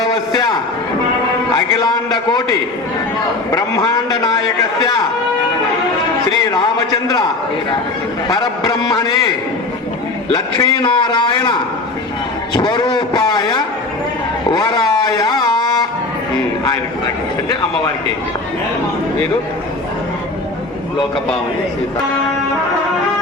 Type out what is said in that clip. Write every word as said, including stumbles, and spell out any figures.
వస్య అఖిలాండ కోటి బ్రహ్మాండ నాయకస్య శ్రీ రామచంద్ర పరబ్రహ్మణే లక్ష్మీనారాయణ స్వరూపాయ వరాయ. ఉమ్, ఆయనకు తాకించండి, అమ్మవారికి. మీరు లోకపావని సీత.